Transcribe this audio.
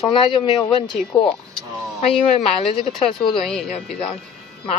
从来就没有问题过。那因为买了这个特殊轮椅就比较麻。